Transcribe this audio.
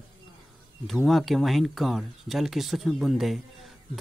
धुआं के महीन कण, जल की सूक्ष्म बूंदें।